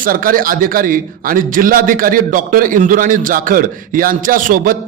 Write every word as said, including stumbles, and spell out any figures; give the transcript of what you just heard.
सरकारी अधिकारी आणि जिल्हाधिकारी डॉक्टर इंदुराणी जाखड यांच्यासोबत.